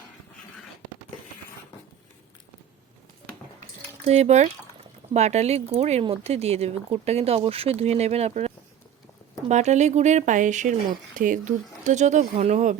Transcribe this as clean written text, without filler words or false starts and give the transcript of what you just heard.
তো এবার বাটালি গুড় এর মধ্যে দিয়ে দেবে। গুড়টা কিন্তু অবশ্যই ধুয়ে নেবেন আপনারা। বাটালি গুড়ের পায়েসের মধ্যে দুধটা যত ঘন হবে।